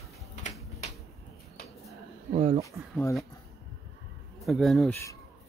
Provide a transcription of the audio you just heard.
والو والو ما بانوش.